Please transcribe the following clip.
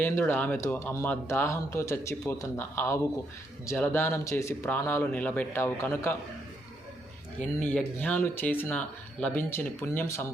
ఆమెతో, అమ్మ, దాహంతో చచ్చిపోతున్న ఆవుకు జలదానం చేసి ప్రాణాలు నిలబెట్టావు కనుక ఎన్ని యజ్ఞాలు చేసినా లభించని పుణ్యం.